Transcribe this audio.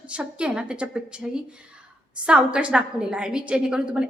शक्य आहे ना त्याच्यापेक्षाही सावकाश दाखवलेला आहे मी, जेणेकरून तुम्हाला.